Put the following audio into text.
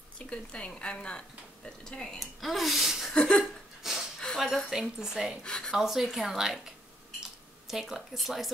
It's a good thing I'm not vegetarian. What a thing to say. Also, you can like take like a slice.